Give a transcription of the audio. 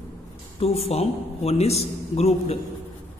Two form, one is grouped.